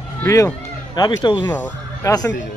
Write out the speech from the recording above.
Byl, já bych to uznal. Já jsem.